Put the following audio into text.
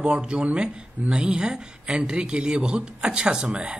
Zone में नहीं है, एंट्री के लिए बहुत अच्छा समय है।